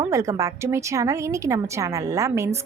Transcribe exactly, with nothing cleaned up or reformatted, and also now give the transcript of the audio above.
Welcome back to my channel. இன்றைக்கி நம்ம சேனலில் மென்ஸ்.